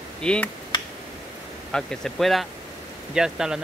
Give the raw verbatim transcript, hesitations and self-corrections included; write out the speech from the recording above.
Y a que se pueda, ya está la